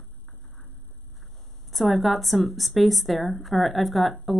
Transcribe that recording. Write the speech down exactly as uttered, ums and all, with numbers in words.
So I've got some space there, or I've got a